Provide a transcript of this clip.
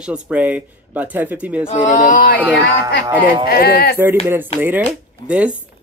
Spray about 10-15 minutes later, and then 30 minutes later, this.